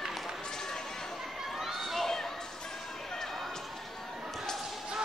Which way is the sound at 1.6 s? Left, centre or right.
Centre.